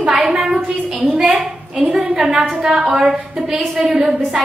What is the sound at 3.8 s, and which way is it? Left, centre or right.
Speech, centre.